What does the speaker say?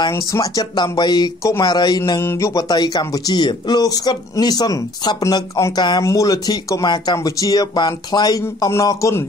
ស្ម័គ្រចិត្តដើម្បីកុមារីនិងយុវតីកម្ពុជា។ លោក Scott Nison ស្ថាបនិកអង្គការមូលនិធិកុមារកម្ពុជាបានថ្លែងអំណរគុណ។